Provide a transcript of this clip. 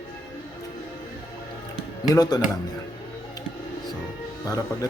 Niluto na lang niya. So, para pagdating